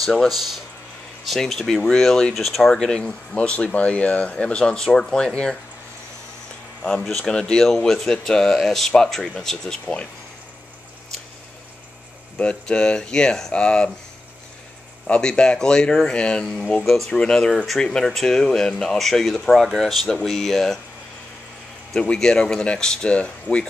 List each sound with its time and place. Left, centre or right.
0.0 s speech: centre
2.7 s speech: centre
6.8 s speech: centre
12.4 s speech: centre
15.0 s speech: centre
16.8 s speech: centre
17.1 s speech: centre
22.0 s speech: centre